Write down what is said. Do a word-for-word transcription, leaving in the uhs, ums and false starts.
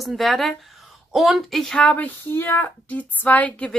Werde. Und ich habe hier die zwei Gewinner.